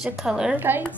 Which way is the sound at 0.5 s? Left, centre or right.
Right.